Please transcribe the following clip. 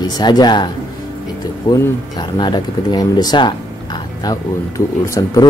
Saja. Itu pun karena ada kepentingan yang mendesak atau untuk urusan perut.